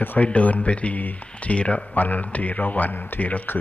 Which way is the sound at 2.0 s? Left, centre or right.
Left.